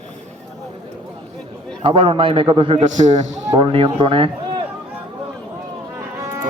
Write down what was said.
আবারও নাইম একাদশের কাছে বল নিয়ন্ত্রণে।